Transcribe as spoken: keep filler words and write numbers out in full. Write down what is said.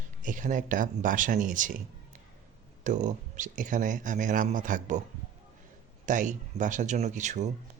এখানে একটা বাসা নিয়েছি, তো এখানে আমি আর আম্মা থাকবো, তাই বাসার জন্য কিছু।